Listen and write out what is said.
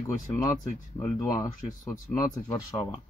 17 02 617, Варшава.